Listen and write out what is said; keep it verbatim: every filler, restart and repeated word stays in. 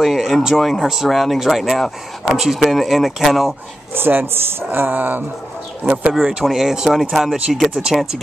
Enjoying her surroundings right now. Um, she's been in a kennel since um, you know, February twenty-eighth, so anytime that she gets a chance to